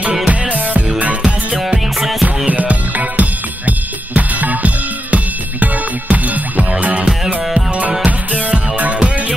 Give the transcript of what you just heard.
It better, do it faster, makes us stronger. More than ever, hour after hour, work.